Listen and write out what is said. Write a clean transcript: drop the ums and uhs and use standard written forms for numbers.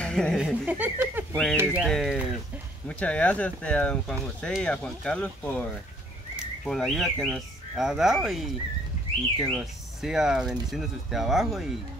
Pues muchas gracias a don Juan José y a Juan Carlos por la ayuda que nos ha dado y que los siga bendiciendo sus trabajos y.